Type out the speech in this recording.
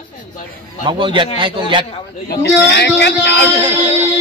Một con vịt, hai con vịt. Nhớ.